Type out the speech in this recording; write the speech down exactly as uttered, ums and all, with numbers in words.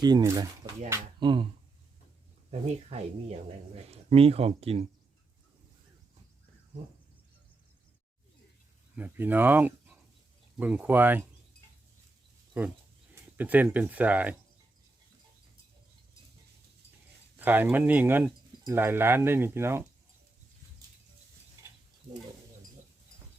กินนี่แหละ บักยา อืม แล้วมีไข่มีอย่างนั้นไหม มีของกินนะพี่น้องเบิ่งควายพุ่นเป็นเส้นเป็นสาย ขายมันนี่เงินหลายล้านได้นี่พี่น้อง มันบ่อ้วนเนาะ